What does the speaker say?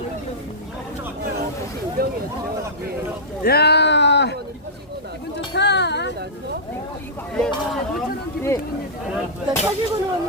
야! 기분 좋다. 예. 자, 서지군 의원님.